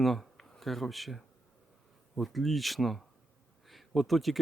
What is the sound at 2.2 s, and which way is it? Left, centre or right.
Speech, centre.